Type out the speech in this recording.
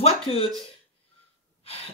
Voit que.